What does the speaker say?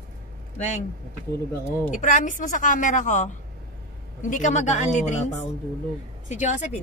Weng, Matutulog ako. I-promise mo sa camera ko. Hindi ka mag-unli drinks? Wala pa akong tulog. Si Joseph,